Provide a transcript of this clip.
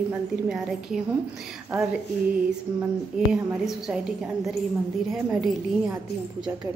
मंदिर में आ रखी हूँ और ये हमारी सोसाइटी के अंदर ये मंदिर है। मैं डेली ही आती हूँ पूजा करने।